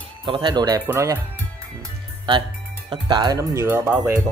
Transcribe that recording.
Các bạn thấy độ đẹp của nó nha. Đây, tất cả cái nấm nhựa bảo vệ.